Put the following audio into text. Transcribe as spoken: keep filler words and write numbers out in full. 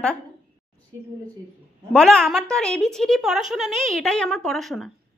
বলো, আমার তো আর এবিসিডি পড়াশোনা নেই, এটাই আমার পড়াশোনা।